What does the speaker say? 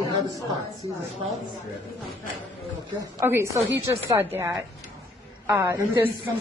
Have spots. See the spots? Okay. Okay, so he just said that this.